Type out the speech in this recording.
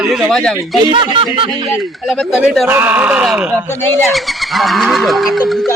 એક અવાજ આવે. એટલે ભાઈ તમે ડરો, મને ડરાવો. તો નહીં લ્યા. આ તો ભૂત.